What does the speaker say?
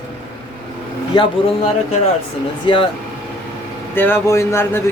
Ya burunları kırarsınız ya deve boyunlarını.